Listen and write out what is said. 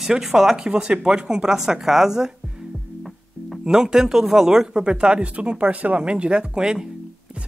Se eu te falar que você pode comprar essa casa não tendo todo o valor, que o proprietário estuda um parcelamento direto com ele, isso